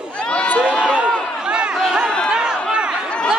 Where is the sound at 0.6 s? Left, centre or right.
Right.